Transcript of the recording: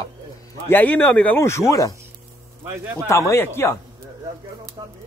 E aí, meu amigo, a longura. O tamanho aqui, ó.